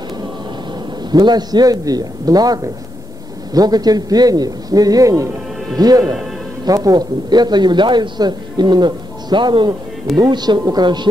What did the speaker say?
Милосердие, благость, долготерпение, смирение, вера по апостолам. Это является именно самым лучшим украшением.